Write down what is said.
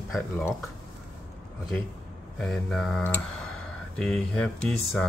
Padloc. Okay, and they have this